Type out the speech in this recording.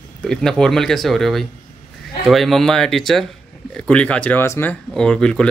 तो इतना फॉर्मल कैसे हो रहे हो भाई? तो भाई मम्मा है टीचर कुली खाचरियावास में और बिल्कुल।